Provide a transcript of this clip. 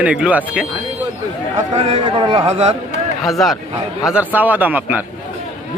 এগুলো আজকে? হাজার। হাজার হাজার চাওয়া দাম আপনার।